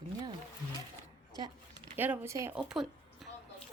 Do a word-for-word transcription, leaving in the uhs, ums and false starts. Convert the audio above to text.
군요. 자, 열어보세요. 오픈.